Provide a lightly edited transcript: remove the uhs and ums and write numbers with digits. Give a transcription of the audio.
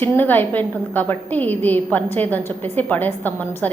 చిన్నగా అయిపోయి ఉంటుంది కాబట్టి ఇది పనిచేయదు అని చెప్పేసి పడేస్తాం మనం.